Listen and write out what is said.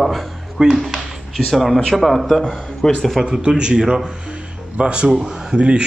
Qui ci sarà una ciabatta, questo fa tutto il giro, va su di lì.